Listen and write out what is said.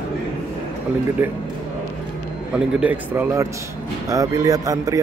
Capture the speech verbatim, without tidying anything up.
Paling gede. Paling gede extra large. Tapi lihat antri.